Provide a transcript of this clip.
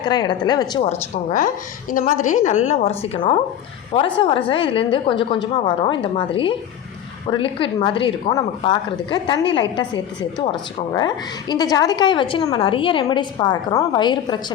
இருக்கிற இடத்துல வச்சு உரச்சிக்கோங்க. இந்த மாதிரி நல்லா உரசிக்கணும். உரச உரச இதுலேருந்து கொஞ்சம் கொஞ்சமாக வரும். இந்த மாதிரி ஒரு லிக்விட் மாதிரி இருக்கும் நமக்கு பார்க்குறதுக்கு. தண்ணி லைட்டாக சேர்த்து சேர்த்து உரச்சிக்கோங்க. இந்த ஜாதிக்காயை வச்சு நம்ம நிறைய ரெமெடிஸ் பார்க்குறோம். வயிறு பிரச்சனை.